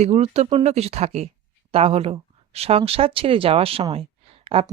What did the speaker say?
গুরুত্বপূর্ণ কিছু থাকে তা হলো সংসার ছেড়ে যাওয়ার সময় আপনি।